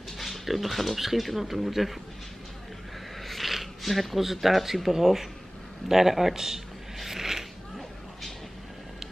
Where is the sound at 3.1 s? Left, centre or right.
Centre.